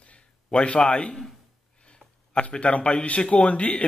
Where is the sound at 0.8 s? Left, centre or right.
Left.